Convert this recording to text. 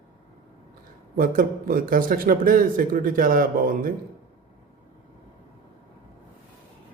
Worker construction అప్పుడే security చాలా బాగుంది.